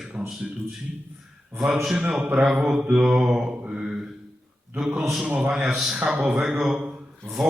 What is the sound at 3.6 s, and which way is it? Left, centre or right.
Mantra, centre.